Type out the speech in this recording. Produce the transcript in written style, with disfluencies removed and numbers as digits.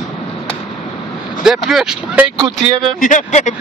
Gde pljuješ majku ti jebem? Jebem.